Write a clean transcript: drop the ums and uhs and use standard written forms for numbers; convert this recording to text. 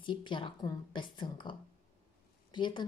Nisip, iar acum pe stâncă. Prietenul.